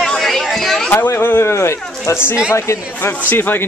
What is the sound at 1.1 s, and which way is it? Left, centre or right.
Speech, left.